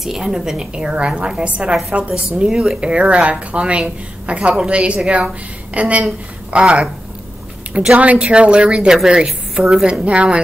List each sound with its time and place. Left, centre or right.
0.0 s a woman's voice: centre
1.9 s speech: right
2.3 s speech: centre
7.9 s a woman's voice: right